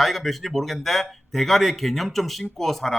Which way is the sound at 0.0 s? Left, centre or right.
Centre.